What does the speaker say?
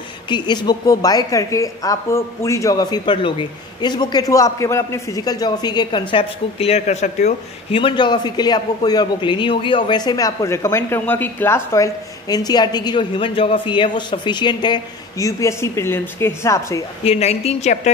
कि इस बुक को बाय करके आप पूरी ज्योग्राफी पढ़ लोगे। इस बुक के थ्रू आप केवल अपने फिजिकल ज्योग्राफी के कंसेप्ट्स को क्लियर कर सकते हो। ह्यूमन ज्योग्राफी के लिए आपको कोई और बुक लेनी होगी। और वैसे मैं आपको रिकमेंड करूंगा कि class 12th NCERT की जो ह्यूमन ज्योग्राफी है वो सफिशियंट है यूपीएससी प्रीलिम्स के हिसाब से। ये 19 चैप्टर।